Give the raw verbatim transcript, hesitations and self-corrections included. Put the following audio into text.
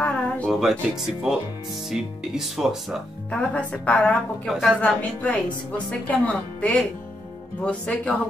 Ou vai ter que se, for, se esforçar. Ela vai separar, porque vai o casamento separar. É isso. Você quer manter, você que